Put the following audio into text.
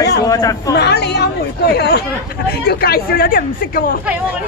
瑪利亞玫瑰啊，要介紹有啲人唔識㗎喎。係喎。